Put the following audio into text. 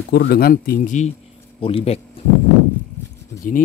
Ukur dengan tinggi polybag. Begini.